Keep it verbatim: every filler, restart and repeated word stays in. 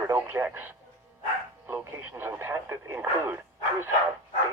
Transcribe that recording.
Objects. Locations impacted include Tucson,